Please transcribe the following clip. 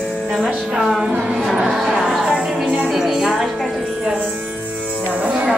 Namaskar. Namaskar, Tina Didi. Namaskar, Namaskar.